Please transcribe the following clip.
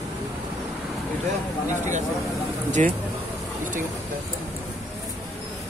জি।